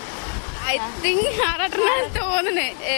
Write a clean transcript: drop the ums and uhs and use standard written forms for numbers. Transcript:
I think ആറാട്ടണ്ണനാണ് തോന്നുന്നത്.